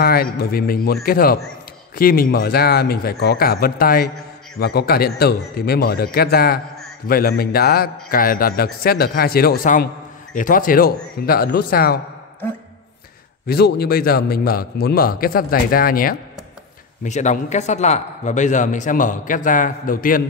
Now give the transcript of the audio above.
Hai, bởi vì mình muốn kết hợp, khi mình mở ra mình phải có cả vân tay và có cả điện tử thì mới mở được két ra. Vậy là mình đã cài đặt được, set được hai chế độ xong. Để thoát chế độ, chúng ta ấn nút sao. Ví dụ như bây giờ mình muốn mở két sắt này ra nhé. Mình sẽ đóng két sắt lại và bây giờ mình sẽ mở két ra đầu tiên.